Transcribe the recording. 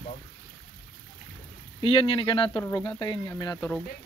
Iyan ngani ka naturog, nga tayo nga minaturog.